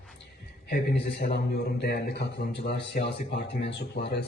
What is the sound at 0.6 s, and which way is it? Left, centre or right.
A man's voice, left.